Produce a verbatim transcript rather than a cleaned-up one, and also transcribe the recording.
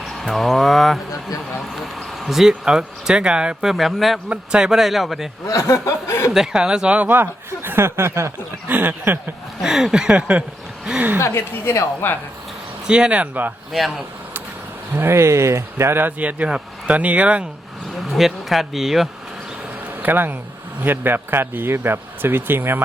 อ๋อ สิเอาเชียงกลางเพิ่มแอมแน่มันใส่บ่ได้แล้วบัดนี้ ได้ข้างละสองก็พอ น่าเฮ็ดที่ที่แนวออกมาครับ ชี้ให้แน่นบ่ แม่นครับ เฮ้ยเดี๋ยวเดี๋ยวสิเฮ็ดอยู่ครับ ตอนนี้กำลังเฮ็ดคาดดีอยู่กำลังเฮ็ดแบบคาดดีอยู่แบบ switching แม่